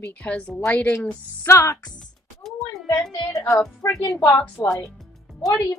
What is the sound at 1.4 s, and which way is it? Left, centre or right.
Speech, left.